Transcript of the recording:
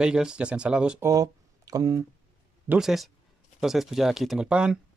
bagels, ya sean salados o con dulces. Entonces pues ya aquí tengo el pan.